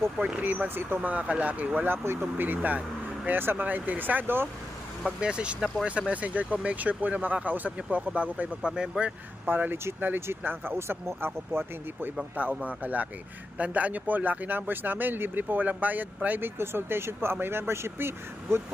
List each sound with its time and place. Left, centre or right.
0.4 s speech: right
1.1 s speech: right
1.9 s speech: right
2.4 s speech: right
3.2 s speech: right
5.0 s speech: centre
5.5 s speech: centre
5.8 s speech: right
9.5 s speech: right
10.2 s speech: right
12.6 s speech: right
16.6 s speech: right